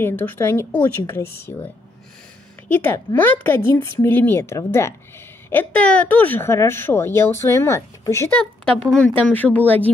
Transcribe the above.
То, что они очень красивые. Итак, матка 11 миллиметров, да. Это тоже хорошо. Я у своей матки посчитал, там, по-моему, там еще было 1.